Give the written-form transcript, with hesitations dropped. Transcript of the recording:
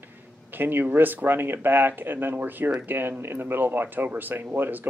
Can you risk running it back and then we're here again in the middle of October saying what is